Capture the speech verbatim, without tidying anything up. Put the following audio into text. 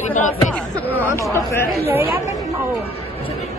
Might miss. Oh, stop it. Yeah, have any more.